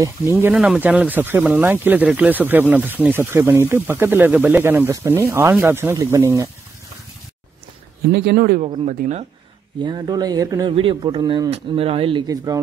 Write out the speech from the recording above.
நீங்கள் இன்னும் நம்ம சேனலுக்கு சப்ஸ்கிரைப் பண்ணலன்னா கீழே red colour subscribe பண்ண ப்ரெஸ் பண்ணி சப்ஸ்கிரைப் பண்ணிக்கிட்டு பக்கத்தில் இருக்க பெல் ஐக்கானை ப்ரெஸ் பண்ணி ஆல் ஆப்ஷனை கிளிக் பண்ணிங்க. இன்றைக்கி என்ன வீடியோ பார்க்குறோன்னு பார்த்தீங்கன்னா, என் ஆட்டோவில் ஏற்கனவே வீடியோ போட்டிருந்தேன், இந்த மாதிரி oil leakage problem.